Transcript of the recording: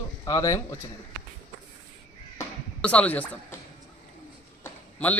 ఆదాయం వచ్చినది. సార్లు చేస్తాం. మళ్ళీ.